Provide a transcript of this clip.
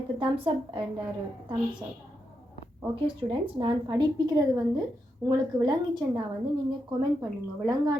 எனக்கு Thums up and thumbs up. Okay students, நான் படிப்பிக்கிறது வந்து உங்களுக்கு விளங்கிச்சண்டா வந்து நீங்கள் கொமெண்ட் பண்ணுங்கள். விளங்கா.